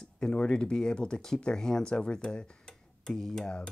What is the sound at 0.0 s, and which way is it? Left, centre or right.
Speech, centre.